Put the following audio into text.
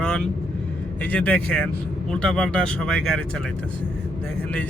কারণ এই যে দেখেন উল্টাপাল্টা সবাই গাড়ি চালাইতেছে। দেখেন এই।